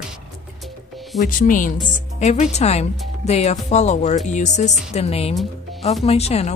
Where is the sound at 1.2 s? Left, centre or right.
Left.